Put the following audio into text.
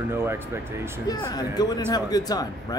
No expectations. Yeah, go in and have a good time, right?